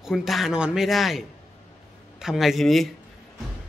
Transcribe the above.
คุณตานอนไม่ได้ ทำไงทีนี้